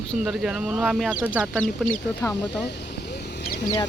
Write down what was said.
सुंदर जेवण, म्हणून आम्ही आता जाताना पण इथं थांबत आहोत. आणि.